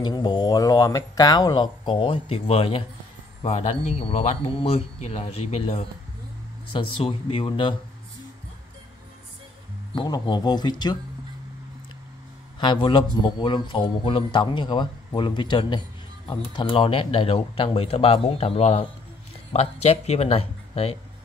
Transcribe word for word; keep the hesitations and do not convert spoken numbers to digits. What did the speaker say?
Những bộ loa mắt cáo, loa cổ thì tuyệt vời nha. Và đánh những dòng loa bass bốn mươi như là gi bê lờ, Sansui, Pioneer. Bốn đồng hồ vô phía trước, hai volume, một volume phụ, một volume tổng nha các bác. Volume phía trên đây, âm thanh loa nét đầy đủ, trang bị tới ba bốn trạm loa lận. Bass chép phía bên này đấy.